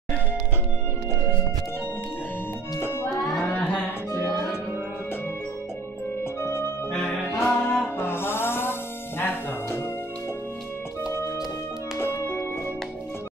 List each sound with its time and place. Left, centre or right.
2.8 s music: left
4.1 s music: left
6.4 s organ: left
7.2 s music: left
12.0 s music: left